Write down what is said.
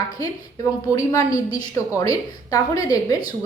রাখেন এবং পরিমাণ নির্দিষ্ট করেন, তাহলে দেখবেন।